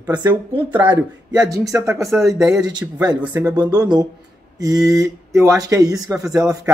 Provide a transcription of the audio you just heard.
Pra ser o contrário. E a Jinx já tá com essa ideia de tipo, velho, você me abandonou. E eu acho que é isso que vai fazer ela ficar.